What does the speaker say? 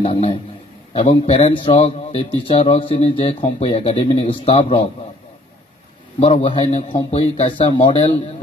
Nangnai ebong parents rok tei teacher rok chini je Khumpui Academy ni staff rok borok bo haino Khumpui kaisa model.